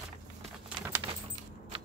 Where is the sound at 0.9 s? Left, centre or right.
Centre.